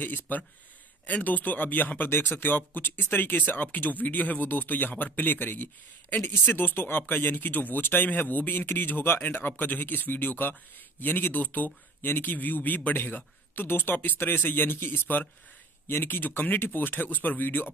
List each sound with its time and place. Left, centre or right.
0.0 s speech: left